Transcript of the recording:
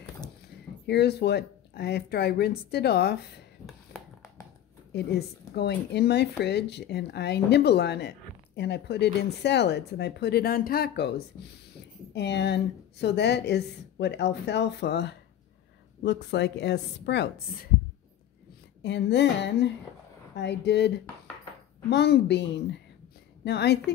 Here's what, after I rinsed it off, it is going in my fridge, and I nibble on it, and I put it in salads, and I put it on tacos. And so that is what alfalfa looks like as sprouts. And then I did mung bean. Now I think